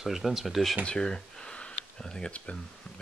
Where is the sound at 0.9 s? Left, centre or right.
Centre.